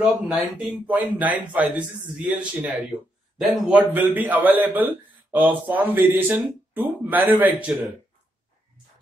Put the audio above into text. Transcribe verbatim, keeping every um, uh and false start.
Of nineteen point nine five. This is real scenario. Then what will be available uh, form variation to manufacturer?